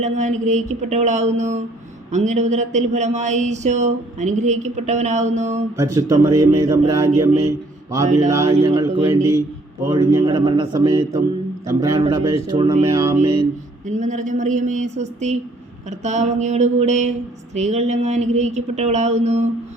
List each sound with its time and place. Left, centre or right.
0.0 s speech: right
5.7 s speech: centre